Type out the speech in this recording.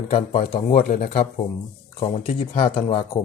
เป็นการปล่อยต่องวดเลยนะครับผมของวันที่ 25 ธันวาคม